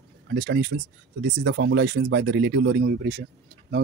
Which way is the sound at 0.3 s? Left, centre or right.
Right.